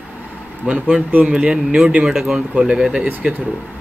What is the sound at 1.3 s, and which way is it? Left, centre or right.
Speech, centre.